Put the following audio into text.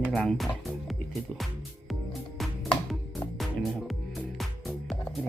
นี่หลังไปปิดให้ดู เห็นไหมครับ